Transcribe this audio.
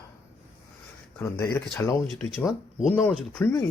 그런데 이렇게 잘 나오는 집도 있지만 못 나오는 집도 분명히.